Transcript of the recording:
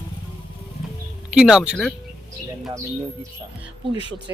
কি নাম ছেলের? ছেলের নাম ইন্দ্রজিৎ সাহা। পুলিশ সূত্রে।